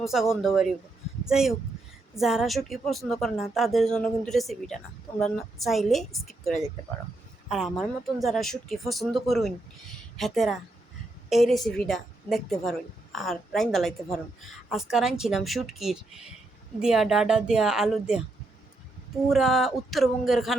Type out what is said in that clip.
পচা গন্ধ বাড়িব। যাই হোক, যারা শুটকি পছন্দ করে না তাদের জন্য কিন্তু রেসিপিটা না, তোমরা চাইলে স্কিপ করে যেতে পারো। আর আমার মতন যারা শুটকি পছন্দ করুন হেতেরা এই রেসিপিটা দেখতে পারুন আর রাইন্দা লাইতে পারুন। আজকে রাঁধছিলাম শুটকির দিয়া, ডাডা দিয়া, আলু দিয়া, পুরা উত্তরবঙ্গের খানা।